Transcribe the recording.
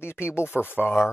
These people for far.